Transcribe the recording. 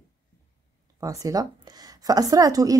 فاصلة، فأسرعت.